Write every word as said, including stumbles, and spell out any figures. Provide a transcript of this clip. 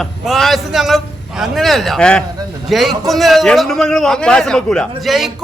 പായസം ഞങ്ങൾ അങ്ങനെയല്ല, ഏ? ജയിക്കുന്ന എണ്ണുമ്പോ നിങ്ങള് പായസം വെക്കൂല. ജയിക്കും.